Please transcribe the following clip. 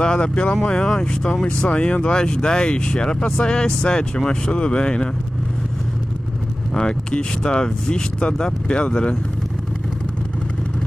Pela manhã, estamos saindo às 10. Era para sair às 7, mas tudo bem, né? Aqui está a vista da pedra.